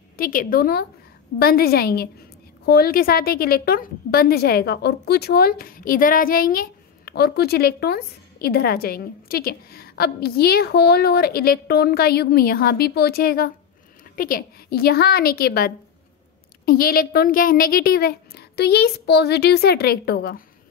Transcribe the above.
ठीक है, दोनों बंध जाएंगे, होल के साथ एक इलेक्ट्रॉन बंध जाएगा और कुछ होल इधर आ जाएंगे और कुछ इलेक्ट्रॉन्स इधर आ जाएंगे, ठीक है। अब ये होल और इलेक्ट्रॉन का युग्म यहाँ भी पहुँचेगा, ठीक है। यहाँ आने के बाद ये इलेक्ट्रॉन क्या है, नेगेटिव है, तो ये इस पॉजिटिव से अट्रैक्ट होगा।